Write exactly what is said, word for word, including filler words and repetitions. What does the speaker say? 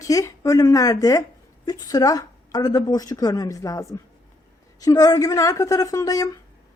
Bölümlerde üç sıra arada boşluk örmemiz lazım. Şimdi örgümün arka tarafındayım.